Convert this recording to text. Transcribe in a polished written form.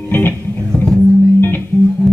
(no speech)